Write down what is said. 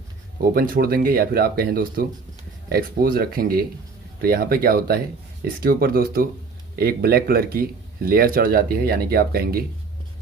Open छोड़ देंगे या फिर आप कहें दोस्तों एक्सपोज रखेंगे तो यहाँ पे क्या होता है, इसके ऊपर दोस्तों एक ब्लैक कलर की लेयर चढ़ जाती है, यानी कि आप कहेंगे।